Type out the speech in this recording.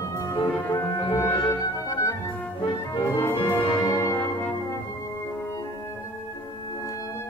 (no speech)